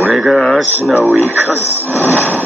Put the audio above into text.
俺がアシナを生かす。